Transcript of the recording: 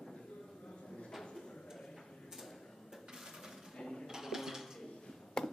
And you can.